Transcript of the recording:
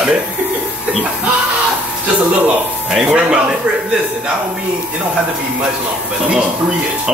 That. Just a little longer. I ain't worried about that. Listen, I don't mean it don't have to be much longer, but at least 3 inches.